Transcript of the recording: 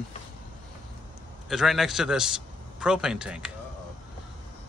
It's right next to this propane tank. Uh-oh.